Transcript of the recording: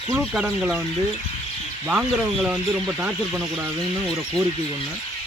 குழு கடன்களை வந்து வாங்குறவங்களை வந்து ரொம்ப டார்ச்சர் பண்ணக்கூடாதுன்னு ஒரு கோரிக்கை ஒன்று.